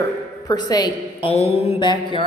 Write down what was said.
Per se own backyard.